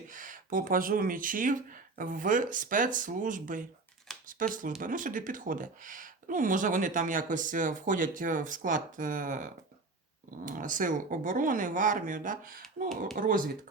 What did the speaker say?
По пажу мечів в спецслужби. Спецслужби. Ну, сюди підходить. Ну, може, вони там якось входять в склад сил оборони, в армію, да? Ну, розвідка.